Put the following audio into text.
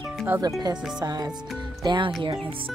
other pesticides down here and